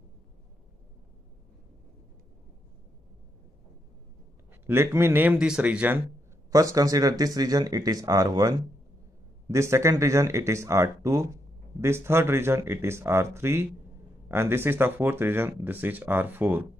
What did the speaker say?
Let me name this region. First consider this region, it is R1. This second region, it is R2. This third region, it is R3. And this is the fourth region, this is R4.